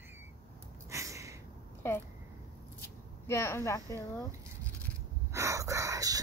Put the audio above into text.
Okay. Gonna unwrap it a little. Oh gosh.